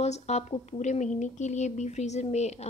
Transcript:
आपको पूरे महीने के लिए भी फ्रीज़र में।